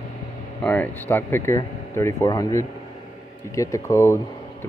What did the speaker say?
Alright, Stockpickr 3400. You get the code